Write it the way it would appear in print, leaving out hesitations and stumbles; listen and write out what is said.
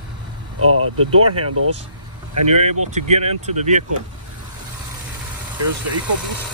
The door handles, and you're able to get into the vehicle. Here's the EcoBoost.